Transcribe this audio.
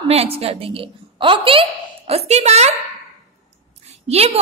Match कर देंगे। Okay, उसके बाद ये।